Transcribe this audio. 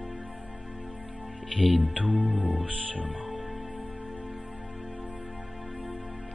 Et doucement.